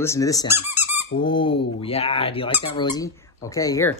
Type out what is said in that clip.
Listen to this sound. Oh, yeah. Do you like that, Rosie? Okay, here.